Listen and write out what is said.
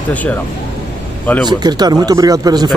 Geral. Valeu, Secretário, muito obrigado pelas informações.